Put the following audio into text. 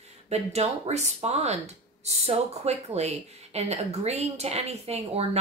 But don't respond so quickly and agreeing to anything or